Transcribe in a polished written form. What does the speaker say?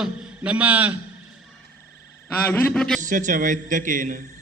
ನಮ್ಮ ವೀರಪುಲಕೆ ಚ ವೈದ್ಯಕೇನ.